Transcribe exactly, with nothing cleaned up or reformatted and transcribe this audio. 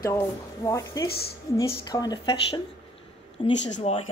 Doll like this, in this kind of fashion. And this is like